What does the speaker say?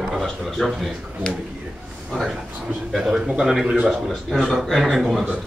Jyväskylässä. Niin. Että olit mukana niin kuin Jyväskylässä. En kommentoi.